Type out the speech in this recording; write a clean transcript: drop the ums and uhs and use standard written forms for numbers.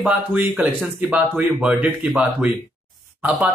बात हुई, कलेक्शंस की बात हुई, वर्डिक्ट की बात हुई। अब बात